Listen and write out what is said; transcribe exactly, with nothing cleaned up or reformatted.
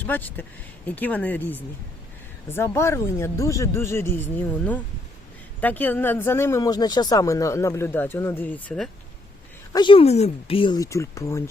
Бачите, які вони різні. Забарвлення дуже-дуже різні. Воно. Так і на- за ними можна часами на- наблюдати. Воно, дивіться, да? А є в мене білий тюльпанчик.